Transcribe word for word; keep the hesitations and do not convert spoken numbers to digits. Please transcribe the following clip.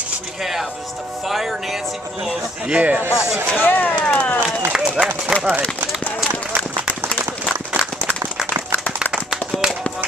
We have is to fire Nancy Pelosi. Yes. Yeah. That's right. So I'll